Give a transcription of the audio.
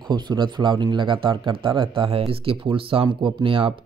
खूबसूरत फ्लावरिंग लगातार करता रहता है। इसके फूल शाम को अपने आप।